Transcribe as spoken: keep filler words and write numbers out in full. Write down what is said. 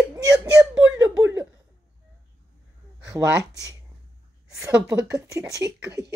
Нет, нет, больно, больно. Хватит. Собака ты дикая.